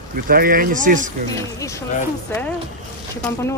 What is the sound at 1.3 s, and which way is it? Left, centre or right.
Speech, centre.